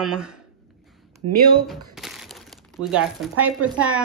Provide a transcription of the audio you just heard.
Milk. We got some paper towels.